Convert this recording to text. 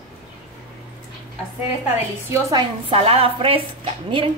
Hacer esta deliciosa ensalada fresca. Miren.